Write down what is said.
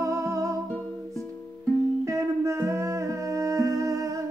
In a